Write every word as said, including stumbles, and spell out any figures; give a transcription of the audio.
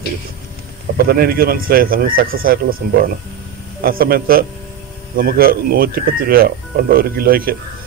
കിട്ടും. അപ്പോൾ തന്നെ എനിക്ക് മനസ്സിലായി സംഗതി സക്സസ് ആയിട്ടുള്ള സംഭവമാണ്. ആ സമയത്ത് നമുക്ക് നൂറ്റിപ്പത്ത് രൂപ പണ്ട് ഒരു കിലോയ്ക്ക്.